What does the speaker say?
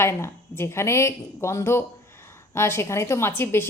না, যেখানে গন্ধ সেখানেই তো মাছি বেশি।